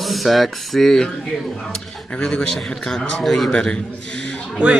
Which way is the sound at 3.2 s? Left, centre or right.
Centre.